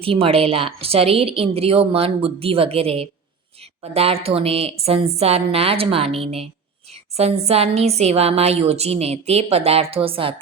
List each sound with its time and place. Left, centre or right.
0.0 s a woman's voice: centre